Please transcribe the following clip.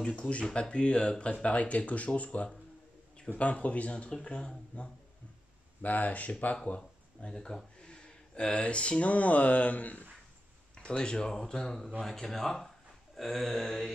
Du coup, j'ai pas pu préparer quelque chose, quoi. Tu peux pas improviser un truc, là? Non? Bah, je sais pas, quoi. Ouais, d'accord. Sinon, attendez, je retourne dans la caméra.